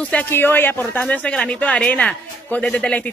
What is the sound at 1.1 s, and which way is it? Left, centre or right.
Speech, centre.